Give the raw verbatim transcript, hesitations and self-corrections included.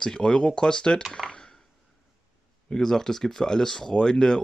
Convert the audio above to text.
Euro kostet. Wie gesagt, es gibt für alles Freunde.